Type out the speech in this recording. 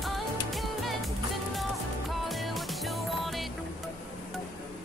Unconventional, so call it what you want it.